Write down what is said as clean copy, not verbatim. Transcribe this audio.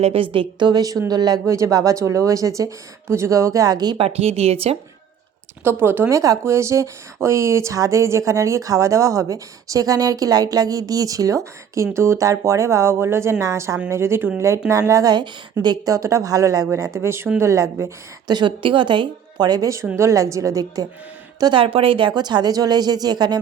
বেশ দেখতেও বেশ সুন্দর লাগবে। ওই যে বাবা চলেও এসেছে, পুচুকাকুকে আগেই পাঠিয়ে দিয়েছে। তো প্রথমে কাকু এসে ওই ছাদে যেখানে আর কি খাওয়া দাওয়া হবে সেখানে আর কি লাইট লাগিয়ে দিয়েছিল, কিন্তু তারপরে বাবা বললো যে না, সামনে যদি টুনি লাইট না লাগায় দেখতে অতটা ভালো লাগবে না, তো বেশ সুন্দর লাগবে। তো সত্যি কথাই পরে বেশ সুন্দর লাগছিলো দেখতে। তো তারপরে এই দেখো ছাদে চলে এসেছি, এখানে।